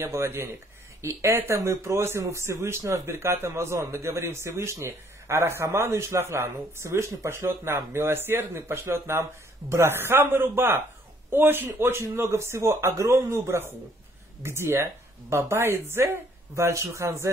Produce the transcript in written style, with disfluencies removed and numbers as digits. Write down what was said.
Не было денег. И это мы просим у Всевышнего в Беркат Амазон. Мы говорим: Всевышний, Арахаману и Шлахлану, Всевышний пошлет нам, милосердный пошлет нам браха мируба, очень-очень много всего, огромную браху. Где? Бабайдзе вальшулханзе.